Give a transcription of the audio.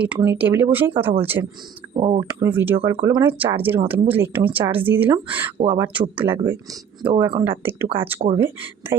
একটুখানি টেবিলে বসেই কথা বলছে। ও একটুখানি ভিডিও কল করলো, মানে চার্জের মতন বুঝলি, একটু আমি চার্জ দিয়ে দিলাম, ও আবার ছুটতে লাগবে। তো ও এখন রাত্রে একটু কাজ করবে, তাই।